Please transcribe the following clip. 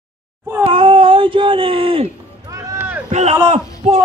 Fai Jenny! 别打了，不。